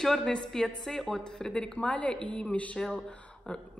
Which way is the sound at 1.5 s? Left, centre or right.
Left.